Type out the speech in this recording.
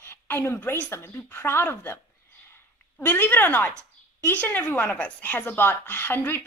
And embrace them and be proud of them. Believe it or not, each and every one of us has about 100